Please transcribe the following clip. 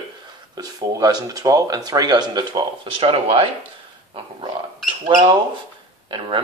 Because 4 goes into 12 and 3 goes into 12. So straight away, I can write 12, and remember,